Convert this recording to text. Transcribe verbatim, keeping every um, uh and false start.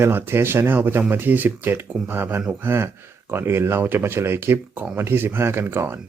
Pilot Test Channel ประจำวันที่ สิบเจ็ด กุมภาพันธ์ หกสิบห้า ก่อนอื่นเราจะมาเฉลยคลิปของวันที่ สิบห้า กันก่อน